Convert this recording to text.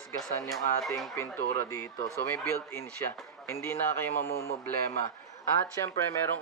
Gasan yung ating pintura dito. So may built-in siya. Hindi na kayo mamumblema. At syempre merong